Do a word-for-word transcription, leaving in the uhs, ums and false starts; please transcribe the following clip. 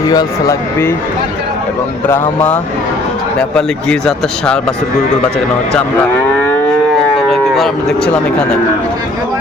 শাহিওয়াল, ফ্লেকভি এবং ব্রাহ্মা, নেপালি গির জাতের সার বাছুর গরুগুলো বাচ্চা কেনা হচ্ছে। আমরা আমরা দেখছিলাম এখানে।